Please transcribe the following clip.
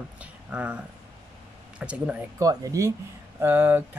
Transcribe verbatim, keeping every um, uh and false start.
Ha, cikgu nak rekod. Jadi uh,